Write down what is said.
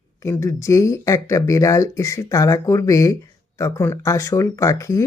কিন্তু যেই একটা বেড়াল এসে তাড়া করবে, তখন আসল পাখি।